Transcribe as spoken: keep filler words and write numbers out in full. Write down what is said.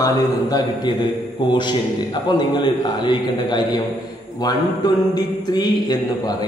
എന്താ കിട്ടിയത്? കോഷ്യന്റ്. അപ്പോൾ നിങ്ങൾ ആലോചിക്കേണ്ട കാര്യം, one twenty three എന്ന് പറയുന്നത്.